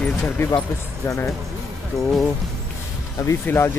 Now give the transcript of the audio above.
फिर घर भी वापस जाना है। तो अभी फ़िलहाल।